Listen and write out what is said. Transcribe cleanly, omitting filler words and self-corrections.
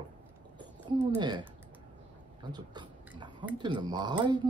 ここのね、なんていうんだ、間合い。